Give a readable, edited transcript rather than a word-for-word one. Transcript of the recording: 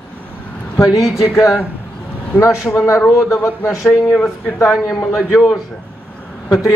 Политика нашего народа в отношении воспитания молодежи.